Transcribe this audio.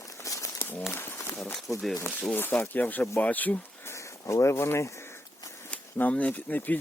О, зараз подивимось. О, так, я вже бачу, але вони нам не.